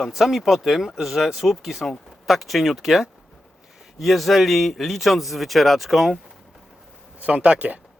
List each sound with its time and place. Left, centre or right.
0.0 s speech: centre
7.2 s speech: right